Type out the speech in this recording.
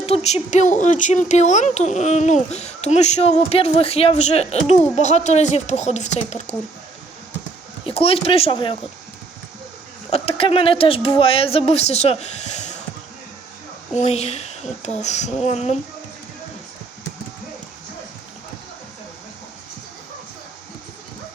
Тут чемпіон, ну, тому що, во-первых, я вже, ну, багато разів проходив цей паркур. І колись прийшов як от. От таке в мене теж буває. Я забувся, що. Ой, упав. Ладно.